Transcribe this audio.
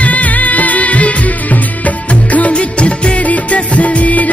अक्खां विच तेरी तस्वीर।